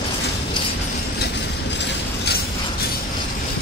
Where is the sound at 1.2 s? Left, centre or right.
Left.